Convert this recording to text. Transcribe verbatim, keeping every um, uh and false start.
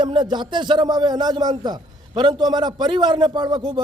અમને જાતે શરમ આવે અનાજ માંગતા, પરંતુ અમારા પરિવારને પાળવા ખૂબ.